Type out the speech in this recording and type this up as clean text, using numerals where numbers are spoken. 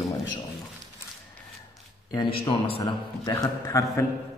إن شاء الله. يعني شلون مثلا أنت أخذت حرف.